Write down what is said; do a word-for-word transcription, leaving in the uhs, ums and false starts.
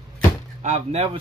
I've never